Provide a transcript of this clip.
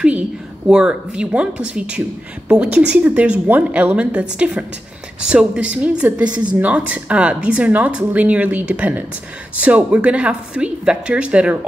Were v1 plus v2, but we can see that there's one element that's different. So this means that this is not, these are not linearly dependent. So we're going to have three vectors that are